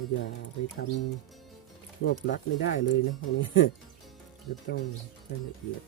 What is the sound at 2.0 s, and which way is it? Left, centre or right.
Speech, left.